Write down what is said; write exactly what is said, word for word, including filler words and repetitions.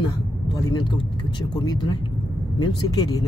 Do alimento que eu, que eu tinha comido, né? Mesmo sem querer, né?